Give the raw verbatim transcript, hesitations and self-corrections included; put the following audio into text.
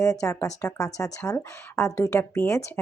চার পাঁচটা কাঁচা ঝাল আর দুইটা পেঁয়াজ।